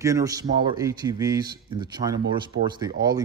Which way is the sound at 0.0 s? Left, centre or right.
Centre.